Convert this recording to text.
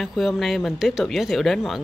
Khuya hôm nay mình tiếp tục giới thiệu đến mọi.